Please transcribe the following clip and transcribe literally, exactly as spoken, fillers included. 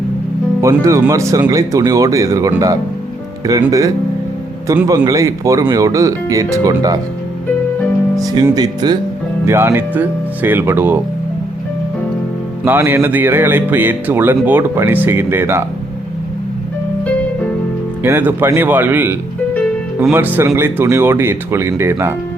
ஒன்று, விமர்சனங்களை துணிவோடு எதிர்கொண்டார். இரண்டு, துன்பங்களை பொறுமையோடு ஏற்றுக்கொண்டார். சிந்தித்து தியானித்து செயல்படுவோம். நான் எனது இறையழைப்பை ஏற்று உள்ளன்போடு பணி செய்கின்றேனா? எனது பணி வாழ்வில் விமர்சனங்களை துணிவோடு ஏற்றுக்கொள்கின்றேனா?